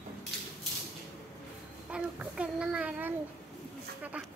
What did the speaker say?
Kena marah.